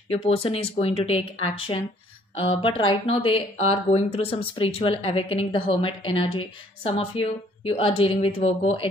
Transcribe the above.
Your person is going to take action. But right now they are going through some spiritual awakening, the Hermit energy. Some of you, you are dealing with Virgo.